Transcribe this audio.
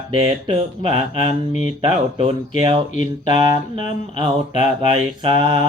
แด่เต๊อะ ว่าอั้น มีเต๊าต๋นแก้วอินตานำเอาตะไลค